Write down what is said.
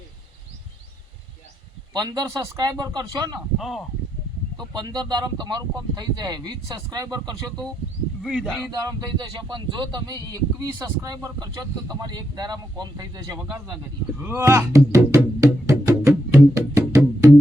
15 subscriber કરશો ને તો 15 દાડામાં તમારું કામ થઈ જાય. 20 સબસ્ક્રાઈબર કરશો તો 20 દાડા. 20 દાડામાં થઈ જશે. પણ જો તમે 21 સબસ્ક્રાઈબર કરશો તો તમારે એક દાડામાં કામ થઈ જશે. વગાડ જાગરીયા. વાહ.